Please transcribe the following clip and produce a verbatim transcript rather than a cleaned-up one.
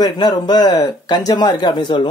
இருக்குன்னா ரொம்ப கஞ்சமா இருக்கு அப்படின்னு சொல்லுவோம்.